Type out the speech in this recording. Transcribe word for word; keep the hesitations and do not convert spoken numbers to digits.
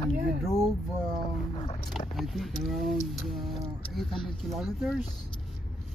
And we drove, um, I think, around uh, eight hundred kilometers.